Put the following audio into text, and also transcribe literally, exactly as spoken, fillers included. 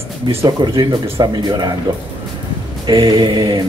Mi sto accorgendo che sta migliorando. E